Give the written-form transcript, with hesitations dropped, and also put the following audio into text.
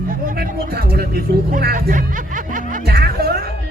โอ้แม่นกูเฒ่าแล้วติสูกูลาวจ้าเหรอ